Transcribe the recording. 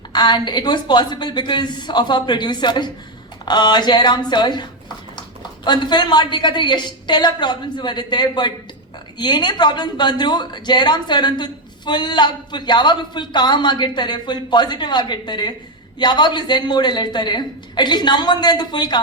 And it was possible because of our producer Jayaram sir. ಒಂದು film ಮಾಡಬೇಕಾದ್ರೆ ಎಷ್ಟೆಲ್ಲ problems ಬರುತ್ತೆ, ಬಟ್ ಏನೇ ಪ್ರಾಬ್ಲಮ್ಸ್ ಬಂದರೂ ಜಯರಾಮ್ ಸರ್ ಅಂತೂ ಫುಲ್ ಯಾವಾಗಲೂ ಫುಲ್ ಕಾಮ್ ಆಗಿರ್ತಾರೆ, ಫುಲ್ ಪಾಸಿಟಿವ್ ಆಗಿರ್ತಾರೆ, ಯಾವಾಗಲೂ ಝೆನ್ ಮೋಡಲ್ಲಿ ಇರ್ತಾರೆ. ಅಟ್ಲೀಸ್ಟ್ ನಮ್ಮ ಮುಂದೆ ಅಂತೂ ಫುಲ್ ಕಾಮ್.